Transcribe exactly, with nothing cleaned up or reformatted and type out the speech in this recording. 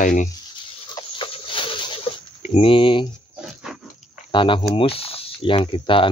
Ini ini tanah humus yang kita